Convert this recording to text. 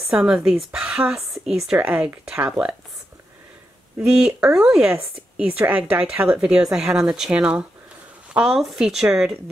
Some of these Poss Easter egg tablets. The earliest Easter egg dye tablet videos I had on the channel all featured